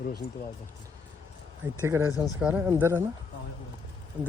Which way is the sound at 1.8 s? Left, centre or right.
Centre.